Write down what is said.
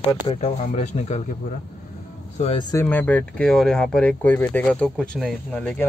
पर बैठा हूँ आर्मरेस्ट निकाल के पूरा। सो ऐसे मैं बैठ के और यहाँ पर एक कोई बैठेगा तो कुछ नहीं इतना, लेकिन।